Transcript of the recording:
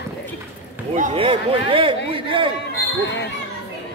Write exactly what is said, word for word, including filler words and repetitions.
Muy bien, muy bien, muy bien.